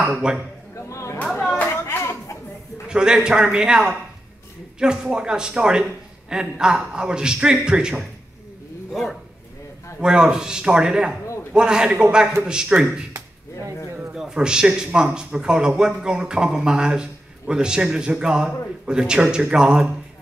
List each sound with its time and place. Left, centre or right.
0.0 s speech: centre
0.7 s a sound: left
1.7 s clapping: left
2.9 s speech: centre
9.9 s speech: centre
14.1 s speech: centre